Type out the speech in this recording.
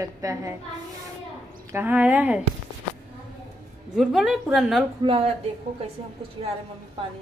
लगता है। कहाँ आया है? झूठ बोले, पूरा नल खुला है। देखो कैसे हमको चिढ़ा रहे मम्मी पानी।